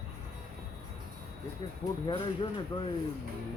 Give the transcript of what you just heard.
એક એક ફૂટ હેરાય છે ને તોય.